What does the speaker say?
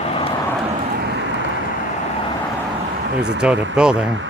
There's a Doda building.